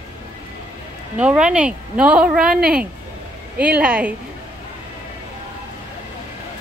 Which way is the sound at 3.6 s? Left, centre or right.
Centre.